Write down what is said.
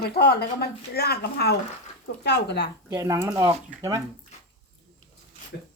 ไปทอดแล้วก็มันราดกะเพราพวกเจ้าก็ได้ แกะหนังมันออกใช่ไหม